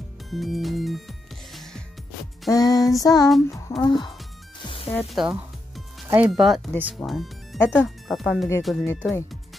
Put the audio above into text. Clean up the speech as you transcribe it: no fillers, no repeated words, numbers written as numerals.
And some, oh, ito. I bought this one. Ito, papamigay ko din ito eh.